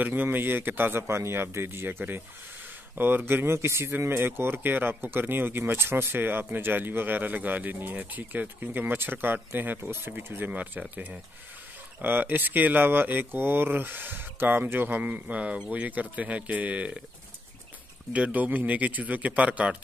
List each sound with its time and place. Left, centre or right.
0.0 s speech: right
10.5 s speech: right
12.0 s speech: right
18.1 s speech: right